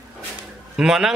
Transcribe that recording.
Mwana.